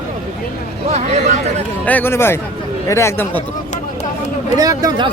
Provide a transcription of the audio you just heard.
এই গনি ভাই, এটা একদম কত? এটা একদম।